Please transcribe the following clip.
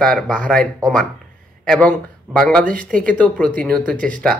Bahrain, Oman এবং বাংলাদেশ থেকে তো প্রতিনিয়ত চেষ্টা।